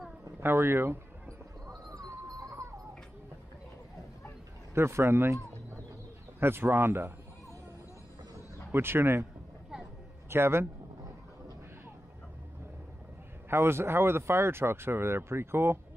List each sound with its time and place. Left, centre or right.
0.4 s speech: right
1.7 s a sound: right
4.7 s speech: right
6.4 s speech: right
8.7 s speech: right
10.3 s speech: right
13.5 s speech: right